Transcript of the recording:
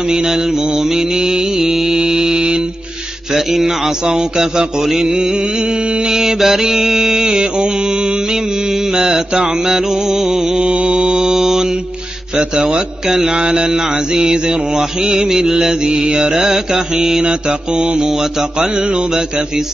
من المؤمنين. فإن عصوك فقل إني بريء مما تعملون. فتوكل على العزيز الرحيم الذي يراك حين تقوم وتقلبك في.